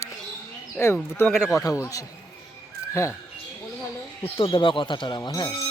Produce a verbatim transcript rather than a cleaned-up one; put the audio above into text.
এ তোমাকে একটা কথা বলছি, হ্যাঁ, উত্তর দেবা কথাটার আমার, হ্যাঁ।